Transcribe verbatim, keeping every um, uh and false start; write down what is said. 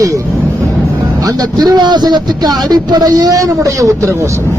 அந்த திருவாசகத்துக்கு அடிப்படையே நம்முடைய உத்தரகோசம்.